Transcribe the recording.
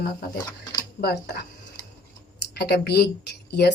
আপনাদের বার্তা। একটা বিগ ইয়েস।